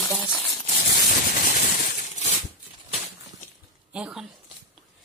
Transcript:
এইখন।